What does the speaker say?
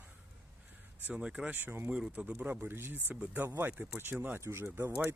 Всього найкращого, миру та добра, бережіть себе. Давайте починати уже, давайте.